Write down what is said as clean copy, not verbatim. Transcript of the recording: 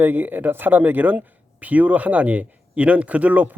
사람에게는 비유로 하나니 이는 그들로.